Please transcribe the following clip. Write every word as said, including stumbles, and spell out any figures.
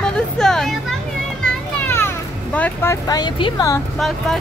Yapmalısın. Yapamıyorum anne. Bak bak ben yapayım mı? Bak bak.